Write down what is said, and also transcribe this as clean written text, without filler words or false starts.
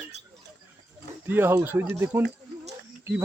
টিয়া হাউস, ওই যে দেখুন।